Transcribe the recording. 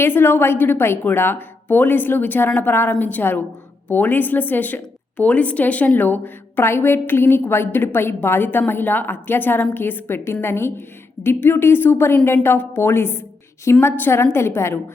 కేసులో వైద్యుడిపై కూడా పోలీసులు విచారణ ప్రారంభించారు. పోలీస్ స్టేషన్లో ప్రైవేట్ క్లినిక్ వైద్యుడిపై బాధిత మహిళ అత్యాచారం కేసు పెట్టిందని deputy superintendent of police Himmat Charan తెలిపారు.